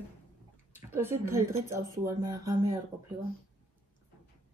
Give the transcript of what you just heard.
დღეს მთელი დღე წავსულ ვარ, მაგრამ ღამე არ ყოფილა.